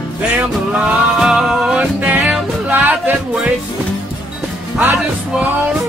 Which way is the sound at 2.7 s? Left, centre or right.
Right.